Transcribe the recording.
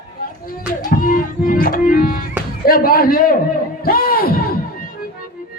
એ બસ લ્યો. હા.